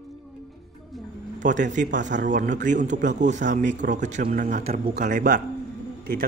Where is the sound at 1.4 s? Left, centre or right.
Right.